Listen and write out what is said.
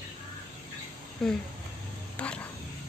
Parah.